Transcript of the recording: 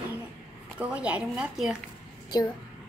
Cô có dạy trong lớp chưa? Chưa.